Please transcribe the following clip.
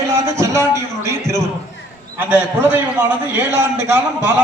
செல்லாண்டியம்மனுடைய திருவுருவம். அந்த குலதெய்வமானது 7 ஆண்டு காலம்.